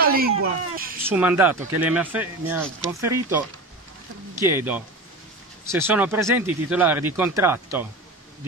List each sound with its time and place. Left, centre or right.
0.0 s a sound: right
1.0 s speech: centre
4.4 s speech: centre